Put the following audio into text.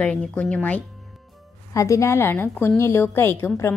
കഴിഞ്ഞ് കുഞ്ഞുമായി. അതിനാലാണ് കുഞ്ഞ് ലൂക്കായ്ക്കും.